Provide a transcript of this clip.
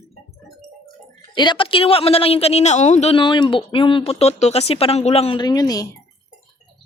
Di dapat kinuha mo na lang yung kanina, oh. Doon, oh, yung putot to. Kasi parang gulang rin yun, eh.